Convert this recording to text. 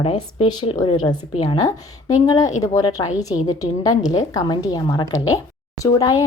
Special ഒരു റെസിപ്പിയാണ്. നിങ്ങൾ ഇതുപോലെ ട്രൈ ചെയ്തിട്ടുണ്ടെങ്കിൽ കമൻറ്റ് ചെയ്യാൻ മറക്കല്ലേ. ചൂടായ